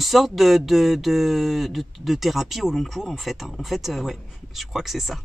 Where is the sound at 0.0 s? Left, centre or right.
Centre.